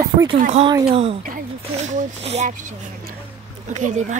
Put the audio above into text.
Freaking car, y'all. Guys, we can't go into the action right now. Okay, they about.